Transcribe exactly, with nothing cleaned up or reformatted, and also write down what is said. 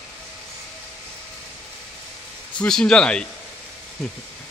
通信じゃない。